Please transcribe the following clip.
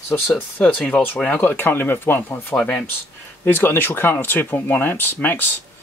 So I've set 13 volts right now. I've got a current limit of 1.5 amps. These got an initial current of 2.1 amps max.